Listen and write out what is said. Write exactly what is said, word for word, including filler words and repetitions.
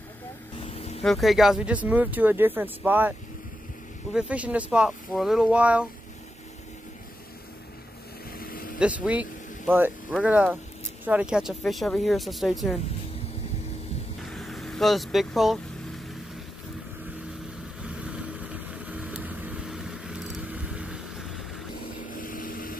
Okay guys, we just moved to a different spot. We've been fishing this spot for a little while this week, but we're gonna try to catch a fish over here, so stay tuned. So this big pole.